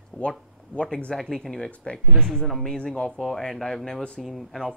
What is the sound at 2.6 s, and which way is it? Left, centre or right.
Speech, centre.